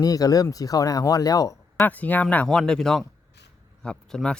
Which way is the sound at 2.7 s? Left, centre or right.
Centre.